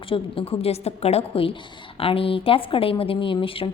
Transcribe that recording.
खूप खूप जास्त कडक होईल. आणि त्याच कढईमध्ये मी मिश्रण.